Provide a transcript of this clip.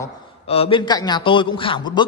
Ở bên cạnh nhà tôi cũng khảo một bức.